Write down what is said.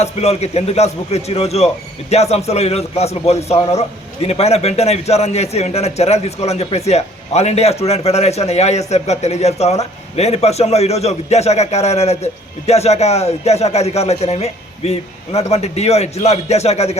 పిల్లలకి 10th class బుక్లు ఇచ్చి ఈరోజు విద్యా సంస్థలో ఈరోజు క్లాసులు బోధిస్తూ ఉన్నారు. దీనిపైన వెంటనే విచారణ చేసి వెంటనే చర్యలు తీసుకోవాలని చెప్పేసి all India student federation AISFగా తెలియజేస్తా ఉన్నా. లేని పక్షంలో ఈరోజు విద్యాశాఖ కార్యాలయాలు, విద్యాశాఖ అధికారులు అయితేనేమి, ఉన్నటువంటి DO జిల్లా విద్యాశాఖ అధికారులు.